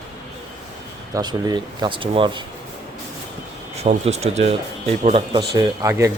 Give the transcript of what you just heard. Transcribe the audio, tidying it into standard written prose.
তা আসলে কাস্টমার সন্তুষ্ট যে এই প্রোডাক্টটা সে আগে।